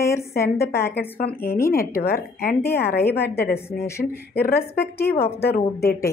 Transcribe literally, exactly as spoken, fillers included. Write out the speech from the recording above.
Layer send the packets from any network and they arrive at the destination irrespective of the route they take.